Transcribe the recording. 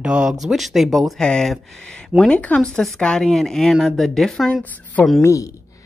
Dogs, which they both have. When it comes to Scotty and Anna, the difference for me